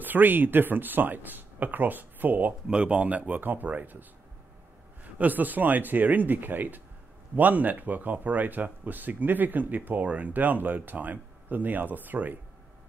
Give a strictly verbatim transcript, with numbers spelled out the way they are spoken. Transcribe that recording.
Three different sites across four mobile network operators. As the slides here indicate, one network operator was significantly poorer in download time than the other three.